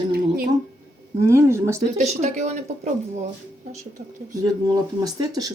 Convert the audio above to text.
Молоком? Ні, не мастити. Ну, ти ще так його не попробувала. А що так то? Я думала помастити ще.